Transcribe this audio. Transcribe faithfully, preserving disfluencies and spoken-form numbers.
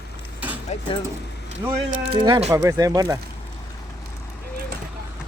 ไปถึงลุยเลย ทีมงานข่อยไปใส่หมดล่ะ